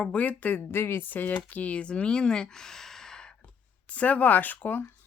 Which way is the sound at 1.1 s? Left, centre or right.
Left.